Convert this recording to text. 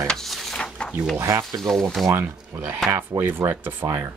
You will have to go with one with a half-wave rectifier.